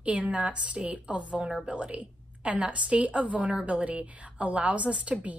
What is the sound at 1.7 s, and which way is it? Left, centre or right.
A woman's voice, right.